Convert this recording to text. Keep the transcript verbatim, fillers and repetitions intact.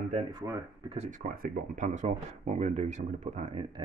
And then if we want to, because it's quite a thick bottom pan as well, what I'm gonna do is I'm gonna put that in.